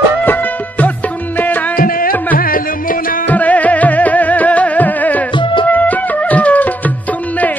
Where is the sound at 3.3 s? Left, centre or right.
Left.